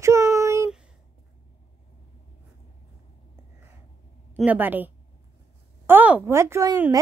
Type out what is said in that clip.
Join. Nobody. Oh, what join?